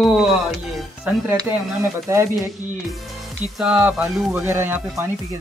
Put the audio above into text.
तो ये संत रहते हैं, उन्होंने बताया भी है कि चीता भालू वगैरह यहाँ पे पानी पी के।